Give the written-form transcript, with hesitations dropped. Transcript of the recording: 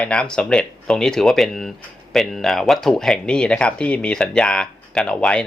น้ำสำเร็จ ตรงนี้ถือว่าเป็นวัตถุแห่งหนี้นะครับที่มีสัญญากันเอาไว้